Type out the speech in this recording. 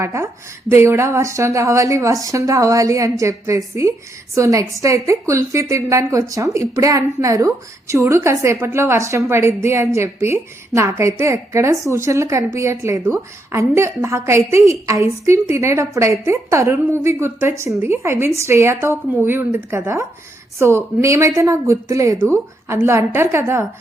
దేవుడా వర్షం రావాలి వర్షం రావాలి అని చెప్పేసి. సో నెక్స్ట్ అయితే కుల్ఫీ తినడానికి వచ్చాం. ఇప్పుడే అంటున్నారు చూడు కాసేపట్లో వర్షం పడిద్ది అని చెప్పి. నాకైతే ఎక్కడ సూచనలు కనిపించట్లేదు. అండ్ నాకైతే ఈ ఐస్ క్రీమ్ తినేటప్పుడు అయితే తరుణ్ మూవీ గుర్తొచ్చింది. I mean శ్రేయతో ఒక మూవీ ఉండేది కదా, సో నేమైతే నాకు గుర్తులేదు. అందులో అంటారు కదా,